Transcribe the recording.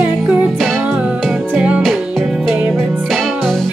Records on, tell me your favorite song.